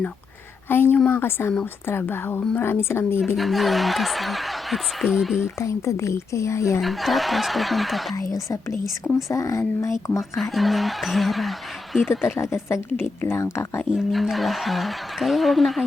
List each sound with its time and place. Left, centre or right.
0.7 s a woman's voice: left
3.3 s speech: centre
5.5 s speech: left
6.8 s speech: centre
8.1 s speech: left
10.3 s speech: centre
12.4 s speech: left
13.9 s speech: centre